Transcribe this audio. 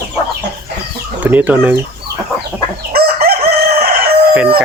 ตัวนี้ตัวหนึ่ง เป็นไก่